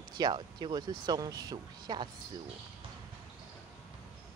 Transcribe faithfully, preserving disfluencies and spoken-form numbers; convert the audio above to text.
叫，结果是松鼠，吓死我！